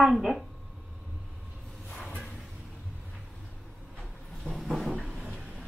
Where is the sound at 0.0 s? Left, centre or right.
Centre.